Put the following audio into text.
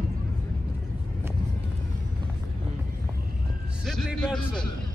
Sydney Benson.